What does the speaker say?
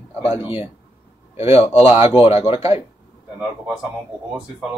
A balinha. Quer ver, ó? Olha lá, agora caiu. É na hora que eu passo a mão pro rosto e falo.